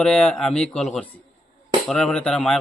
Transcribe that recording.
পরে আমি কল করছি, করার পরে তারা মায়া।